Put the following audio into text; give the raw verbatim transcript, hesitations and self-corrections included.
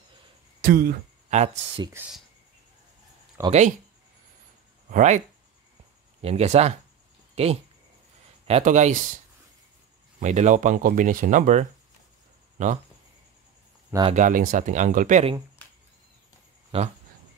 two at six. Okay? Alright. Yan guys ha. Okay. Eto guys. May dalawa pang combination number, no? Na galing sa ating angle pairing, no?